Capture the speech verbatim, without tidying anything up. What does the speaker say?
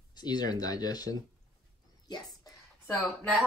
It's easier in digestion. Yes. So that